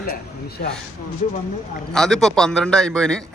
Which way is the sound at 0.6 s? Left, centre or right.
Left.